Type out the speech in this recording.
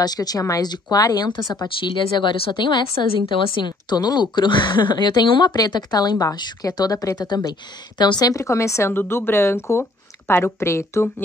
Acho que eu tinha mais de 40 sapatilhas e agora eu só tenho essas, então assim, tô no lucro. Eu tenho uma preta que tá lá embaixo, que é toda preta também. Então, sempre começando do branco para o preto.